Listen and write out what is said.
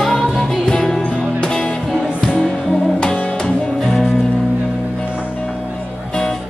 All of you in the secret.